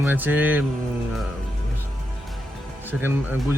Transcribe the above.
ম্যাচে সেকেন্ড।